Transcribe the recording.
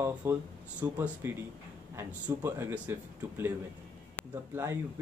Powerful, super speedy and super aggressive to play with. The ply.